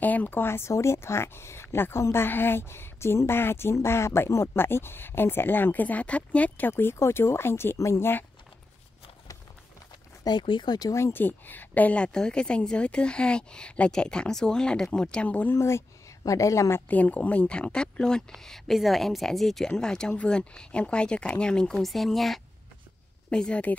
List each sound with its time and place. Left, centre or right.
0.0 s speech: left
2.2 s speech: left
6.7 s speech: left
7.7 s a woman's voice: left
8.0 s speech: left
10.3 s speech: left
11.1 s a woman's voice: left
15.5 s speech: left
16.3 s a woman's voice: left
16.8 s a woman's voice: left
21.7 s speech: centre
23.3 s a woman's voice: centre